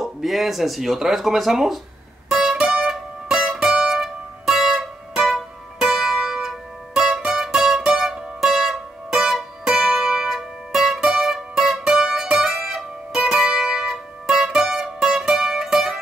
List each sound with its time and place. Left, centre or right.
0.0 s speech: centre
2.2 s music: centre
2.7 s music: centre
3.3 s music: centre
13.4 s music: centre